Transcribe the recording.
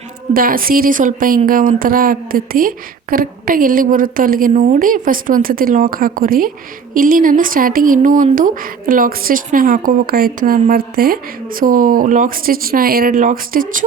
ಸೀರೆ ಸ್ವಲ್ಪ ಹಿಂಗೆ ಒಂಥರ ಆಗ್ತೈತಿ. ಕರೆಕ್ಟಾಗಿ ಎಲ್ಲಿಗೆ ಬರುತ್ತೋ ಅಲ್ಲಿಗೆ ನೋಡಿ ಫಸ್ಟ್ ಒಂದು ಸತಿ ಲಾಕ್ ಹಾಕೋರಿ. ಇಲ್ಲಿ ನಾನು ಸ್ಟಾರ್ಟಿಂಗ್ ಇನ್ನೂ ಒಂದು ಲಾಕ್ ಸ್ಟಿಚ್ನ ಹಾಕೋಬೇಕಾಯಿತು, ನಾನು ಮರೆತೆ. ಸೊ ಲಾಕ್ ಸ್ಟಿಚ್ನ ಎರಡು ಲಾಕ್ ಸ್ಟಿಚ್ಚು.